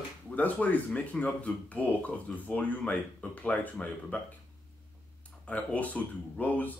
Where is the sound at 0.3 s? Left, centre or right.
Left.